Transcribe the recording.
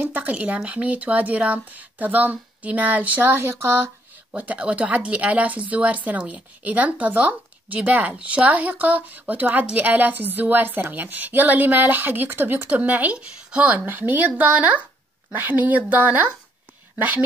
ننتقل إلى محمية وادي رام، تضم جمال شاهقة وتعد لآلاف الزوار سنويا. إذا تضم جبال شاهقة وتعد لآلاف الزوار سنويا. يلا اللي ما لحق يكتب يكتب معي. هون محمية ضانا، محمية ضانا، محمية.